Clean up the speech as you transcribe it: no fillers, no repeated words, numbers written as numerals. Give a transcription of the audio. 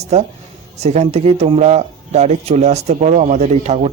সেখান থেকেই তোমরা ডাইরেক্ট চলে আসতে পারো আমাদের এই ঠাকুর।